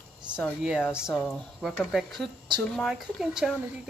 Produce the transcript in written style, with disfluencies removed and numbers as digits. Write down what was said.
So yeah, so welcome back to my cooking channel, you